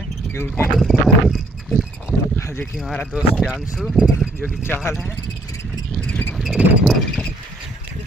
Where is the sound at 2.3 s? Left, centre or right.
Left.